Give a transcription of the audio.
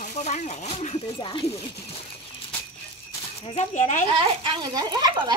Không có bán lẻ, tôi sợ gì. Rồi sắp về đây. Ê, ăn rồi sẽ hết rồi.